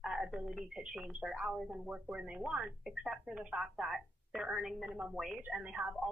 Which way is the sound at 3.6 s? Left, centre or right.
Centre.